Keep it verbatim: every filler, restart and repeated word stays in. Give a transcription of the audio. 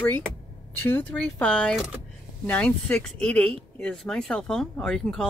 Three two three five nine six eight eight is my cell phone, or you can call.